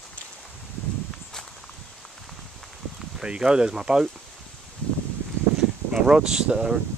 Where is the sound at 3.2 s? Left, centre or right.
Centre.